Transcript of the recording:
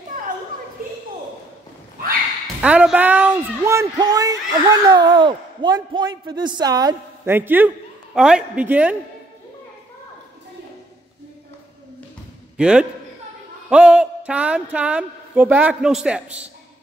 Out of bounds, 1 point, 1 point for this side. Thank you. All right, begin. Good. Oh, time, time. Go back, no steps.